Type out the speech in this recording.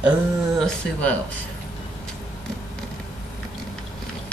Let's see what else.